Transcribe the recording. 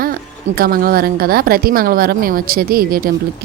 ఇంకా మంగళవారం కదా, ప్రతి మంగళవారం మేము వచ్చేది ఇదే టెంపుల్కి.